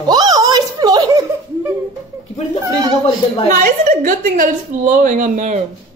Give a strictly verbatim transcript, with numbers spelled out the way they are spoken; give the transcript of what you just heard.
Oh, it's flowing. Keep it in the fridge, no, for a little while. Now, is it a good thing that it's flowing or no?